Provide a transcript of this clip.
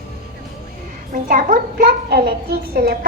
Mencabut plug elektrik selepas.